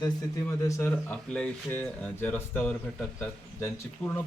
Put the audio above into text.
स्थितीमध्ये सर आपल्या इथे जे रस्त्यावर भटकतात, ज्यांची पूर्ण